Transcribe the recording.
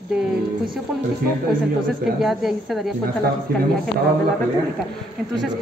Del juicio político, pues entonces que ya de ahí se daría cuenta la Fiscalía General de la República. Entonces,